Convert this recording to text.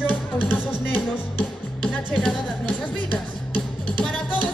Os nosos nenos na chegada das nosas vidas. Para todos.